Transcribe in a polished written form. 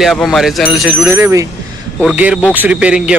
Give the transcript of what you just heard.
आप हमारे चैनल से जुड़े रहे भाई। और gear box repairing की।